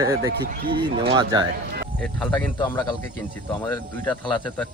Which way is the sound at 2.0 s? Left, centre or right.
Centre.